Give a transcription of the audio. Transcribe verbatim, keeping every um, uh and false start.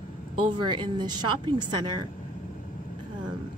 Over in the shopping center, um,